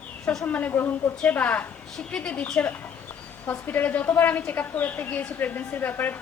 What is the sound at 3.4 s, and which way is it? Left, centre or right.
A woman's voice, left.